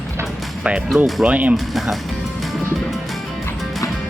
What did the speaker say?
8 ลูก100 แอมป์นะครับ